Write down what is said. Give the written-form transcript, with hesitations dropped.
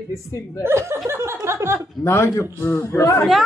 This thing there. Now you Now.